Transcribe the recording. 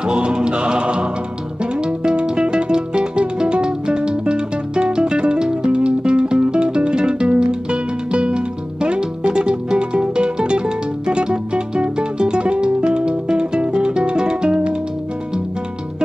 Onda.